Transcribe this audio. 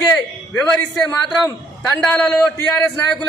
వ్యవహరిస్తే మాత్రం తండాలలో టీఆర్ఎస్ నాయకులు.